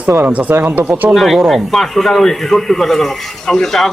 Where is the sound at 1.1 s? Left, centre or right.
Centre.